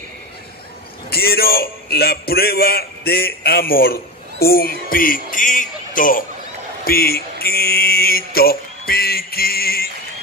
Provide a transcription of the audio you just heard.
Quiero la prueba de amor. Un piquito, piquito, piquito.